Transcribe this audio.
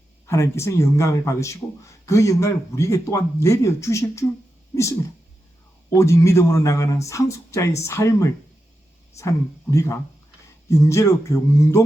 하나님께서 영광을 받으시고 그 영광을 우리에게 또한 내려주실 줄 믿습니다. 오직 믿음으로 나가는 상속자의 삶을 사는 우리가 임재로.